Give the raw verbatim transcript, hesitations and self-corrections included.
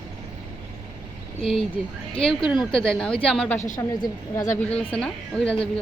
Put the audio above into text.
এই যে কেউ করে নড়তে দেয় না। ওই যে আমার বাসার সামনে যে রাজা বিড়াল আছে না, ওই রাজা বিড়াল।